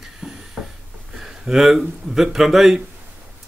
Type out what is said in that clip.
Dhe prandaj.